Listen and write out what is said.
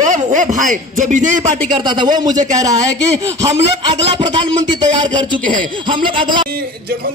वो भाई जो बीजेपी पार्टी करता था वो मुझे कह रहा है कि हम लोग अगला प्रधानमंत्री तैयार कर चुके हैं, हम लोग अगला।